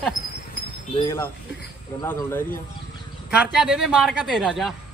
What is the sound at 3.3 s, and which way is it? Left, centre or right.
A man's voice, centre.